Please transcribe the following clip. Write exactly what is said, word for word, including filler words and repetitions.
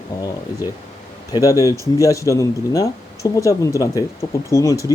어 이제 배달을 준비하시려는 분이나 초보자분들한테 조금 도움을 드리.